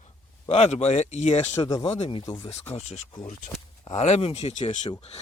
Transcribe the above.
Patrz, bo jeszcze do wody mi tu wyskoczysz, kurczę. Ale bym się cieszył.